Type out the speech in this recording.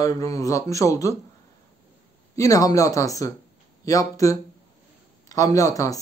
Ömrünü uzatmış oldu. Yine hamle hatası yaptı. Hamle hatası.